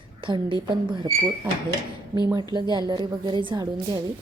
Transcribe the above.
थंडी पण भरपूर आहे. मी म्हटलं गॅलरी वगैरे झाडून घ्यावी.